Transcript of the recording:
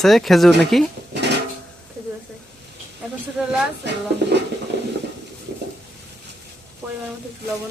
খেজুর নাকি? খেজুর আছে। এখন ছোট এলাচ আর লবঙ্গ, পরিমাণ মতো একটু লবণ।